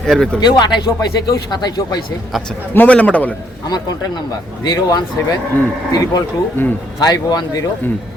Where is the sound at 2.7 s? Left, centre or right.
Centre.